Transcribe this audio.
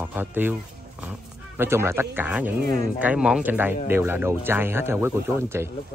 Kho tiêu. Đó. Nói chung là tất cả những cái món trên đây đều là đồ chay hết nha quý cô chú anh chị.